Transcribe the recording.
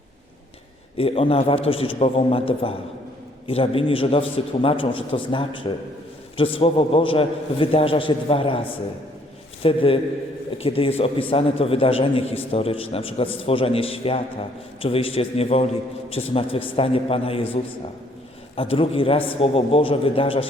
I ona wartość liczbową ma 2. I rabini żydowscy tłumaczą, że to znaczy, że Słowo Boże wydarza się dwa razy. Wtedy, kiedy jest opisane to wydarzenie historyczne, na przykład stworzenie świata, czy wyjście z niewoli, czy zmartwychwstanie Pana Jezusa. A drugi raz Słowo Boże wydarza się.